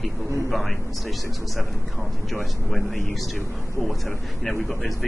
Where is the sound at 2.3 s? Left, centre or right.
Centre.